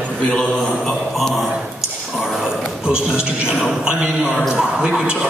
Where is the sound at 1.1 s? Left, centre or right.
Centre.